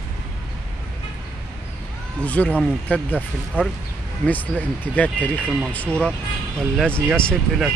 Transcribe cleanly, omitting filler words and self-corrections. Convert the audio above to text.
جذورها ممتدة في الأرض مثل امتداد تاريخ المنصورة والذي يصل إلى.